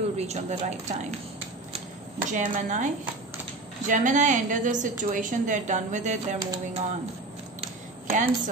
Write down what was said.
Reach on the right time. Gemini. Gemini ended the situation, they're done with it, they're moving on. Cancer.